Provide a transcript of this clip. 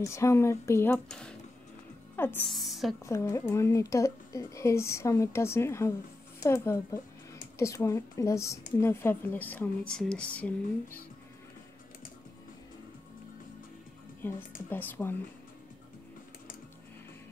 His helmet be up. That's like the right one. His helmet doesn't have a feather, but this one, there's no featherless helmets in The Sims. Yeah, that's the best one.